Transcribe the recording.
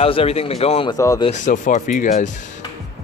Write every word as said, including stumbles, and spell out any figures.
How's everything been going with all this so far for you guys?